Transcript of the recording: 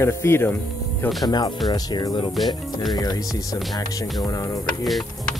Gonna feed him. He'll come out for us here a little bit. There we go. He sees some action going on over here.